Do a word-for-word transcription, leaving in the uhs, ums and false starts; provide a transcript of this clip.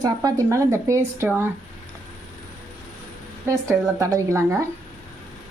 சப்பாத்தி மேலே இந்த பேஸ்ட்டும் பேஸ்ட் இதில் தடவிக்கலாங்க.